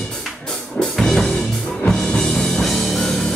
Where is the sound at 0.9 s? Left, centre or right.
Centre.